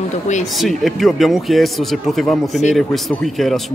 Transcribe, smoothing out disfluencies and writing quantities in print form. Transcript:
Questi. Sì, e più abbiamo chiesto se potevamo tenere questo qui che era sul